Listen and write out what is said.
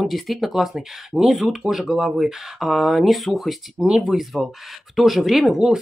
Он действительно классный. Ни зуд кожи головы, ни сухость не вызвал. В то же время волосы